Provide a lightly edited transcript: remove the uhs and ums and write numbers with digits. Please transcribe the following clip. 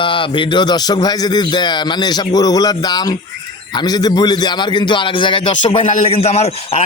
Video দর্শক ভাই যদি মানে এসব গরুগুলোর দাম আমি যদি বলে দিই, আমার কিন্তু আর এক জায়গায় দর্শক ভাই না নিলে কিন্তু আমার আর।